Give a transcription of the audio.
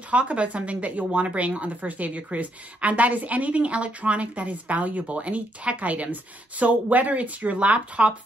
Talk about something that you'll want to bring on the first day of your cruise, and that is anything electronic that is valuable, any tech items. So whether it's your laptop,